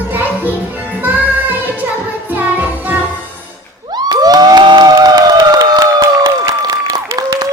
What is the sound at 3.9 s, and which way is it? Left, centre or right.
Crowd, right.